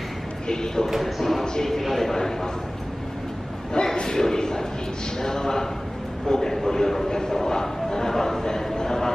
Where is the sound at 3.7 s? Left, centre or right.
Left.